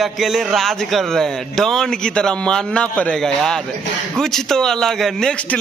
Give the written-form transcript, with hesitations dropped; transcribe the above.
अकेले राज कर रहे हैं, डॉन की तरह, मानना पड़ेगा यार, कुछ तो अलग है, नेक्स्ट।